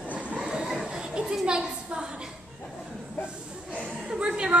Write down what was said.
It's a night spot. I work there.